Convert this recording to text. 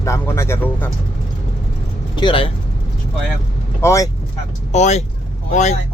ดำก็น่าจะรู้ครับ ชื่ออะไรนะ ออยครับ ออย ครับ ออย ออย